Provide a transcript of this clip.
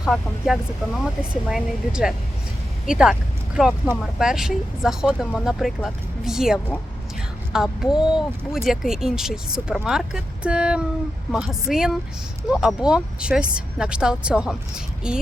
Лайфхаком, як зекономити сімейний бюджет. І так, крок номер перший. Заходимо, наприклад, в Єву або в будь-який інший супермаркет, магазин, ну або щось на кшталт цього. І